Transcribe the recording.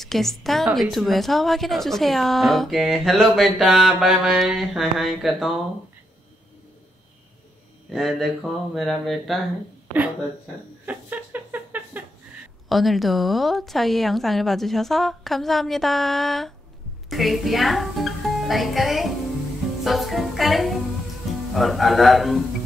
게스탕 유튜브에서 확인해주세요. Okay, hello बेटा, bye bye, hi hi करता हूँ। ये देखो मेरा बेटा है, बहुत अच्छा। 오늘도 저희의 영상을 봐주셔서 감사합니다. कृपया लाइक करें, सब्सक्राइब करें और अलार्म।